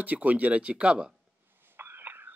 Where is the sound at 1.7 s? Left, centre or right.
Right.